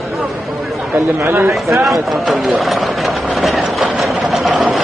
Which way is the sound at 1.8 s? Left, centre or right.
Centre.